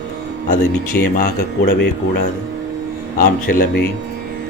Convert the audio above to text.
அது நிச்சயமாக கூடவே கூடாது. ஆம் செல்லமே.